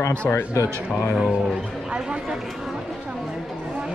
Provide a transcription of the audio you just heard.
I'm sorry, the child. I want the tumbler.